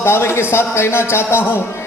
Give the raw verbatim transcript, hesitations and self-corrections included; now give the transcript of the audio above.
दावे के साथ कहना चाहता हूं।